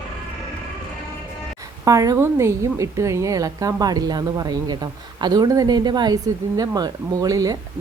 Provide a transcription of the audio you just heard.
പഴവും നെയ്യും ഇട്ട് കഴിഞ്ഞാൽ ഇളക്കാൻ പാടില്ല എന്ന് പറയും കേട്ടോ. അതുകൊണ്ട് തന്നെ എന്റെ പായസത്തിന്റെ മുകളിൽ